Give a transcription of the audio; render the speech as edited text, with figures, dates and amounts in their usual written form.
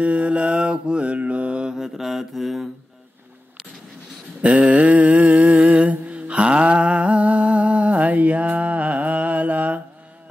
ለኵሉ ፍጥረት። ኃያላ።